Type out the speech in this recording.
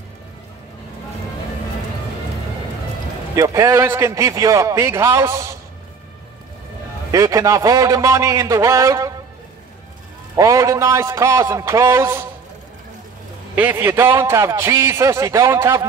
Your parents can give you a big house. You can have all the money in the world, all the nice cars and clothes. If you don't have Jesus, you don't have